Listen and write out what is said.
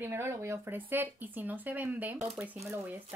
Primero lo voy a ofrecer y si no se vende, pues sí me lo voy a estar.